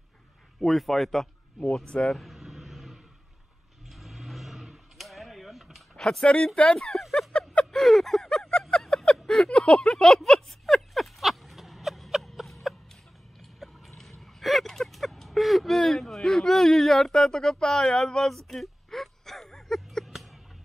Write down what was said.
Újfajta módszer. Ja, erre jön. Hát szerinted? Normal, basz. Végigjártátok a pályát, baszki!